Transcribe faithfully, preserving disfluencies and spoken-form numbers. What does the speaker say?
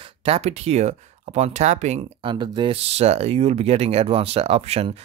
Tap it here. Upon tapping under this, uh, you will be getting advanced option.